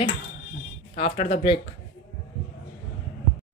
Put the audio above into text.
After the break.